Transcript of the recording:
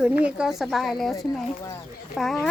อยู่นี่ก็สบายแล้วใช่ไหม ป้า